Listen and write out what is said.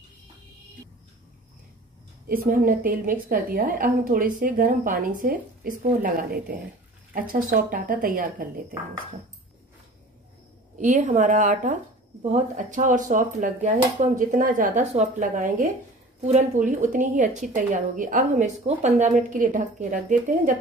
इसमें हमने तेल मिक्स कर दिया है। अब हम थोड़े से गर्म पानी से इसको लगा लेते हैं, अच्छा सॉफ्ट आटा तैयार कर लेते हैं इसका। ये हमारा आटा बहुत अच्छा और सॉफ्ट लग गया है। इसको हम जितना ज़्यादा सॉफ्ट लगाएंगे पूरन पोली उतनी ही अच्छी तैयार होगी। अब हम इसको 15 मिनट के लिए ढक के रख देते हैं। जब